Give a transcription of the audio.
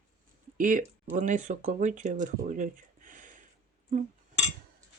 І вони соковиті виходять. Ну.